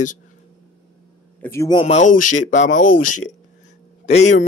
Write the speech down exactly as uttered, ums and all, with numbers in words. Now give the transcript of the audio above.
If you want my old shit, buy my old shit. They